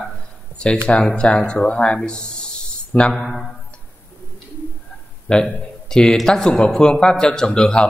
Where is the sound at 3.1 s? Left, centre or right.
Centre.